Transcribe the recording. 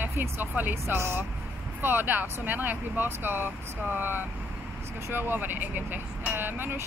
Fin straffe av Lisa, og fra der så mener jeg at vi bare skal kjøre over de, egentlig. Men nå.